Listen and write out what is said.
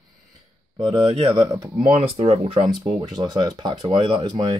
But yeah, that, minus the Rebel Transport, which as I say is packed away, that is my